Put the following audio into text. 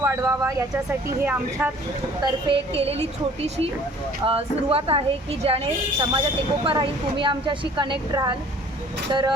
वाढवावा याच्यासाठी हे आमच्यातर्फे केलेली छोटीशी सुरुवात आहे की ज्याने समाजात एकोपा राहील, तुम्ही आमच्याशी कनेक्ट राहाल. तर.